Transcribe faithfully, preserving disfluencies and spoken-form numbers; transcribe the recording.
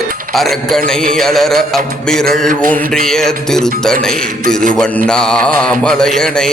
அரக்கனை அலற அவ்விரல் ஊன்றிய திருத்தனை திருவண்ணாமலையனை.